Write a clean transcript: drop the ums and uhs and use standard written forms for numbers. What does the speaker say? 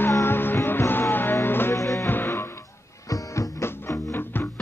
What is it?